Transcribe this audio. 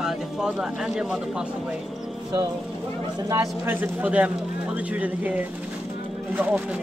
Their father and their mother passed away. So it's a nice present for them, for the children here in the orphanage.